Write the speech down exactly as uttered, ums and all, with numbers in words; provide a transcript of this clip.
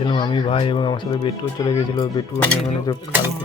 আমি ভাই এবং আমার সাথে বেটুও চলে গেছিলো। বেটু আমি ওখানে।